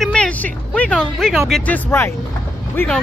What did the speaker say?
A minute, we gonna get this right. We gonna.